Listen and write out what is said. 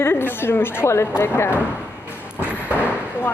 Yere düşürmüş tuvaletteyken.